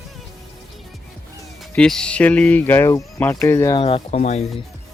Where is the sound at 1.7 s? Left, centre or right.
Centre; by 4.4 s left.